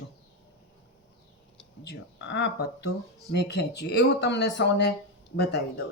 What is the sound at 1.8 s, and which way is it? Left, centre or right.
Speech, left.